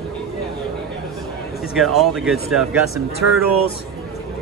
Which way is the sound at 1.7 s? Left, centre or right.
Centre.